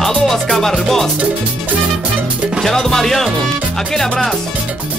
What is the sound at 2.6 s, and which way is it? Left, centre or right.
Music, centre.